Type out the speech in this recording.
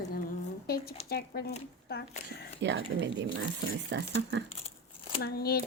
Şey çıkacak benim buradan. Yardım edeyim ben sana istersen. Heh. Ben niye?